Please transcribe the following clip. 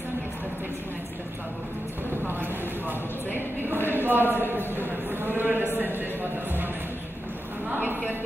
Եւ ստեղծեցին այդ ստեղծագործությունը, խաղային ուրվագծեր։ Մի փոքր բարձր խնդրում եմ, որ բոլորը լսեն ձեր պատասխանը։ Եվ։